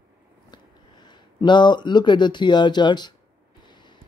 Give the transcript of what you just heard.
Now look at the 3-hour charts.